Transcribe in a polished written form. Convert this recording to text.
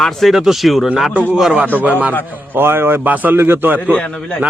মারছে এটা তো শিওর, নাটক আর বাটক হয়, মার ওই বাসার লিগে তো এত।